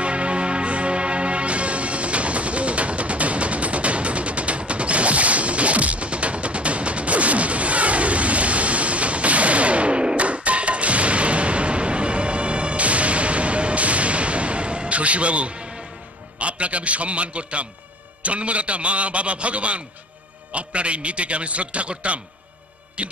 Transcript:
শশীবাবু, আপনাকে আমি সম্মান করতাম, জন্মদাতা মা বাবা ভগবান, আপনার এই নীতিকে আমি শ্রদ্ধা করতাম। কিন্তু